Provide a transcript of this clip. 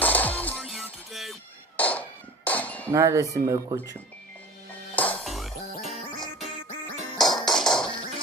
Neredesin be koçum?